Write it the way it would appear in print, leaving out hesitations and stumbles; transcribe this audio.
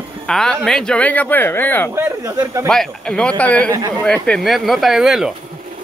Ah, Mencho, venga pues, venga. Mujer, se acerca Mencho. Vaya, nota de duelo.